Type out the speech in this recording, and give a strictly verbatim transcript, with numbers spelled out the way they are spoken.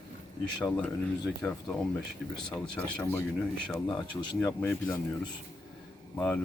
İnşallah önümüzdeki hafta on beş gibi Salı Çarşamba günü inşallah açılışını yapmayı planlıyoruz. Malum.